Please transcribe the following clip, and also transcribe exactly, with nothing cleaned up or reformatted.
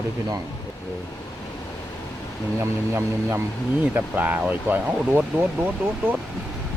เด้อพี่น้องเออ ยำยำยำยำยำยำนี่แต่ปลาอ่อยต่อยเอ้าโดดโดดโดดโดดโดด